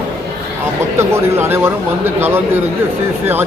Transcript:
பக்த கோடிகள் அனைவரும் வந்து கலந்து இருந்து ஸ்ரீ ஸ்ரீ.